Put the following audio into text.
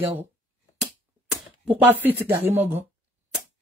O. Pupa fit Kàrímọ́ gan.